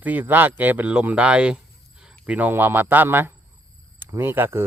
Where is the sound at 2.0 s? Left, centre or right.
Centre.